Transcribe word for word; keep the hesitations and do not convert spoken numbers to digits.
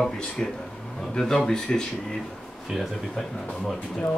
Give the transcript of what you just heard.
Biscuit ah. The dog biscuit she eat. She has appetite or no appetite? No.